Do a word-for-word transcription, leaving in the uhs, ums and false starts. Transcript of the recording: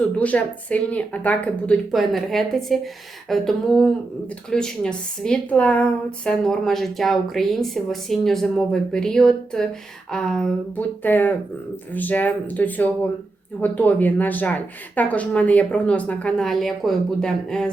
Дуже сильні атаки будуть по енергетиці, тому відключення світла – це норма життя українців в осінньо-зимовий період. Будьте вже до цього готові, на жаль. Також у мене є прогноз на каналі, якою буде